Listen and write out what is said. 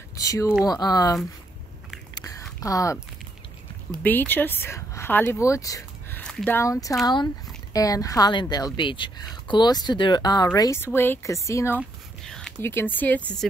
To beaches, Hollywood, downtown, and Hallandale Beach, close to the Raceway Casino. You can see it's a